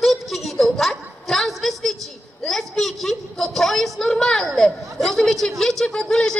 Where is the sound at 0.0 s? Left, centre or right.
Centre.